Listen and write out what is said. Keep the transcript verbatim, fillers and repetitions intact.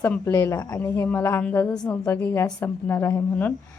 संपलेला आणि हे मला अंदाजच नव्हता की गॅस संपणार आहे म्हणून.